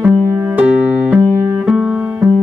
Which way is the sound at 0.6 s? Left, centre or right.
Centre.